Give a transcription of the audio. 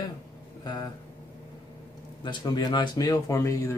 That's going to be a nice meal for me either.